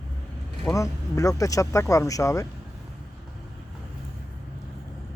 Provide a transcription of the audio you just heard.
Onun blokta çatlak varmış abi.